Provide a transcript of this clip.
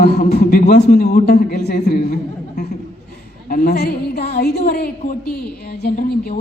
Big boss ಮನೆ ಊಟ ಗೆಲ್ಸೈತ್ರಿ ಅನ್ನ. ಸರಿ, ಈಗ 5.5 ಕೋಟಿ ಜನರು ನಿಮಗೆ.